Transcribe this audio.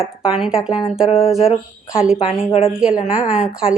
पाणी टाकल्यानंतर जर खाली पाणी गळत गेलं ना, खाली.